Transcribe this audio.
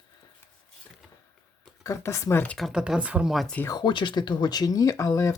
Карта смерть, карта трансформації. Хочеш ти того чи ні, але в